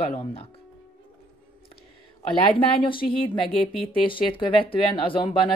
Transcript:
Forgalomnak. A Lágymányosi híd megépítését követően azonban.